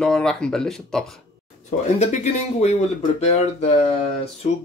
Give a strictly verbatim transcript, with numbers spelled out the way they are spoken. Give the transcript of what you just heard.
راح نبلش الطبخ. So in the beginning we will prepare the soup.